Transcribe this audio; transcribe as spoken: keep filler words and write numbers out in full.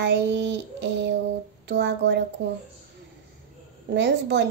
Aí eu tô agora com menos bolinha.